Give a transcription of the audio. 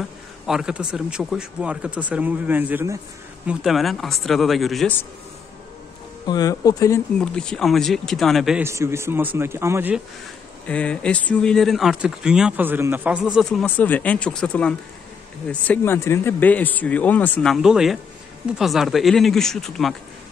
Arka tasarım çok hoş. Bu arka tasarımın bir benzerini muhtemelen Astra'da da göreceğiz. Opel'in buradaki amacı, iki tane B SUV sunmasındaki amacı SUV'lerin artık dünya pazarında fazla satılması ve en çok satılan segmentinin de B SUV olmasından dolayı bu pazarda elini güçlü tutmak.